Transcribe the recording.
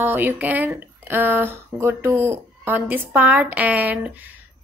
You can go to on this part and